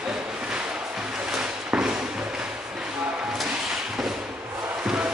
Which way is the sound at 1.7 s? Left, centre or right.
Right.